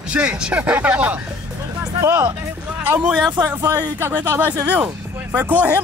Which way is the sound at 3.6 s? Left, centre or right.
Right.